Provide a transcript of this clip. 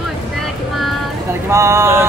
いただきます。いただきます。